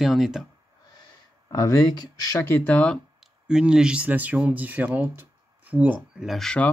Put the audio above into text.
États. Avec chaque État, une législation différente pour l'achat.